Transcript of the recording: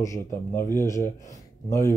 tam nawiezie. No i